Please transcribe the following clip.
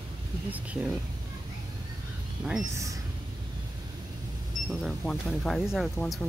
This is cute. Nice. Those are $125. These are the ones from